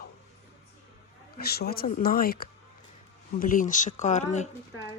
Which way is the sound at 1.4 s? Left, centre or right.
Left.